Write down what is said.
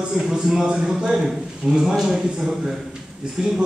Цифру 17 готелів, то ми знаємо, які це готелі. І скажіть, будь